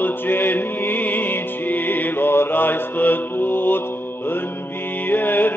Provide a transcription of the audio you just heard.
Ucenicilor ai stătut învieri.